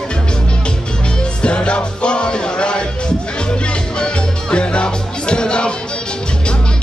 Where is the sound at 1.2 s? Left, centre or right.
Left.